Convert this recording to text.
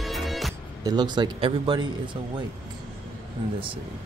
It looks like everybody is awake in this city.